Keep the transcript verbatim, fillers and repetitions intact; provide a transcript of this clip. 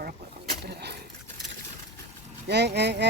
കുഴപ്പമില്ല. ഏ ഏ.